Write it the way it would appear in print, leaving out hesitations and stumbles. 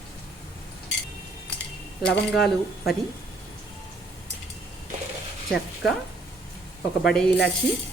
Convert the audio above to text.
లవంగాలు 10, చెక్క, ఒక బడే ఇలాచి.